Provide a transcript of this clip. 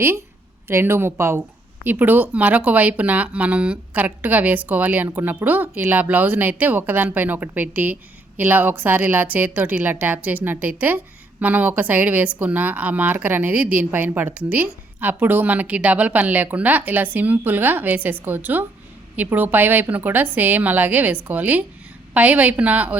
2.75. ఇప్పుడు మరొక వైపున మనం కరెక్ట్గా వేసుకోవాలి అనుకున్నప్పుడు ఇలా బ్లౌజ్ని అయితే ఒకదానిపైన ఒకటి పెట్టి ఇలా ఒకసారి ఇలా చేతితోటి ఇలా ట్యాప్ చేసినట్టయితే మనం ఒక సైడ్ వేసుకున్న ఆ మార్కర్ అనేది దీనిపైన పడుతుంది. అప్పుడు మనకి డబల్ పని లేకుండా ఇలా సింపుల్గా వేసేసుకోవచ్చు. ఇప్పుడు పై వైపున కూడా సేమ్ అలాగే వేసుకోవాలి. పై వైపున.